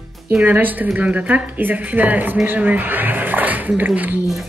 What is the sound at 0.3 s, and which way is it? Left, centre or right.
Speech, right.